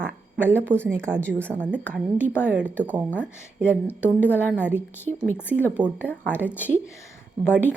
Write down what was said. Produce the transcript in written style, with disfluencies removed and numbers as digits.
வெள்ளை பூசணிக்காய் ஜூஸை வந்து கண்டிப்பாக எடுத்துக்கோங்க. இதை துண்டுகளாக நறுக்கி மிக்சியில் போட்டு அரைச்சி.